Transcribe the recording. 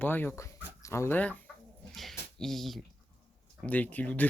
Байок, але і деякі люди.